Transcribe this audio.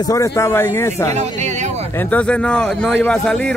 Estaba en esa. Entonces no iba a salir.